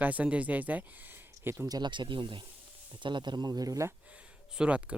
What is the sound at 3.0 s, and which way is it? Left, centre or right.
Speech, right.